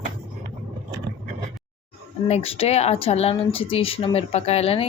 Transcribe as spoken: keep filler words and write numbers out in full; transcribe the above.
Next day ఆ చల్ల నుంచి తీసిన మిరపకాయలని.